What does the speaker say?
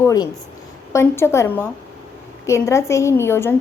बोळींज पंचकर्म केंद्राचेही नियोजन.